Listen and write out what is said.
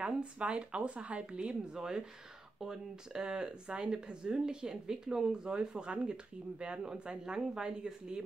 Ganz weit außerhalb leben soll. Und seine persönliche Entwicklung soll vorangetrieben werden und sein langweiliges Leben.